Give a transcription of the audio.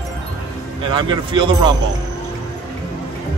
And I'm going to feel the rumble.